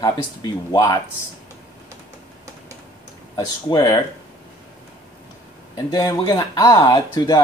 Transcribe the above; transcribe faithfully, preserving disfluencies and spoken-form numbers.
Happens to be watts squared. And then we're gonna add to that.